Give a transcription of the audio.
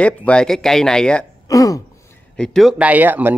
Tiếp về cái cây này á thì trước đây á mình.